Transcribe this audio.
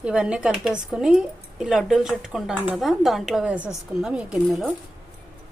ఇవన్నీ కలిపేసుకుని ఈ లడ్డూలు చుట్టుకుంటాం కదా, దాంట్లో వేసేసుకుందాం ఈ గిన్నెలో.